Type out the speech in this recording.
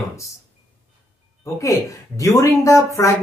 Okay, during the